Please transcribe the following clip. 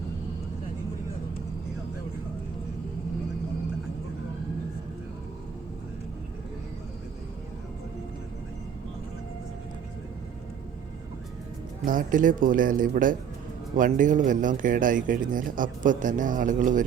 നാട്ടിലെ പോലെയല്ല ഇവിടെ. വണ്ടികൾ വല്ലതും കേടായി കഴിഞ്ഞാൽ അപ്പം തന്നെ ആളുകൾ വരും.